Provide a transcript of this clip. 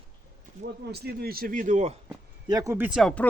От вам слідуюче відео, як обіцяв, про.